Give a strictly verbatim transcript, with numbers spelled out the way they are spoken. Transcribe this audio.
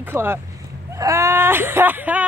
Clock. Ah.